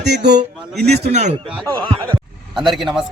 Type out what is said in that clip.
అందిస్తున్నాడు. అందరికీ నమస్కారం.